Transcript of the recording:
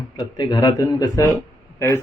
प्रत्येक घरातून कसं त्यावेळेस.